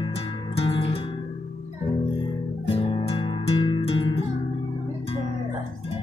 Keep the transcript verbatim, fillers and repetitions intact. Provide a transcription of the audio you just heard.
(no speech)